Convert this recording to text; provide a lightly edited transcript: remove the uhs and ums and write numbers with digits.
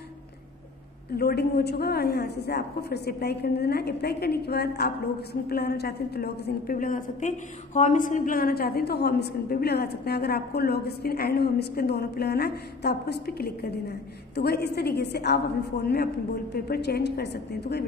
Loading हो चुका है और यहाँ से आपको फिर से अप्लाई कर देना है। अप्लाई करने के बाद आप लॉक स्क्रीन पर लगाना चाहते हैं तो लॉक स्क्रीन पे भी लगा सकते हैं, होम स्क्रीन पर लगाना चाहते हैं तो होम स्क्रीन पे भी लगा सकते हैं। अगर आपको lock screen and home screen दोनों पे लगाना है तो आपको इस पर क्लिक कर देना है। तो वही इस तरीके से आप अपने फ़ोन में अपने वॉलपेपर चेंज कर सकते हैं। तो।